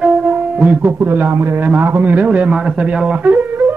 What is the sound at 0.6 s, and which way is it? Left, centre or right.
A man's voice, right.